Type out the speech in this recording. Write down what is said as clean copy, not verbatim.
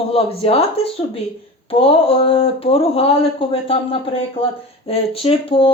Могла взяти собі по рогаликові там, наприклад, чи по.